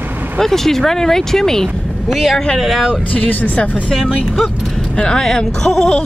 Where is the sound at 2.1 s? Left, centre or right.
Centre.